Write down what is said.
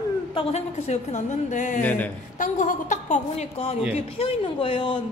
다고 생각해서 옆에 놨는데 네네. 딴 거 하고 딱 봐보니까 여기에 예. 패여 있는 거예요.